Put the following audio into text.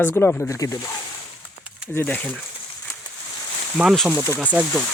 গাছগুলো আপনাদেরকে দেবো। এই যে দেখেন, মানসম্মত গাছ একদম।